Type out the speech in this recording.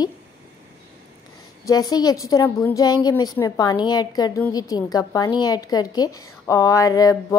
जैसे ही अच्छी तरह भुन जाएंगे मैं इसमें पानी ऐड कर दूंगी, 3 कप पानी ऐड करके और।